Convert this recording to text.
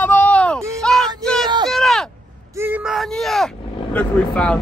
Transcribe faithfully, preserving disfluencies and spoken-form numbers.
Argentina! Di Maria! Look who we found.